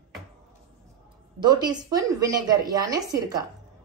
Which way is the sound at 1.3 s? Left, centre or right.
Centre.